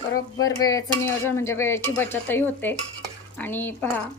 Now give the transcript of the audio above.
बरोबर वेळेचं नियोजन म्हणजे वेळेची बचतही होते. आणि पहा.